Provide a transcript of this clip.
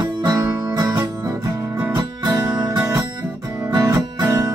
(no speech)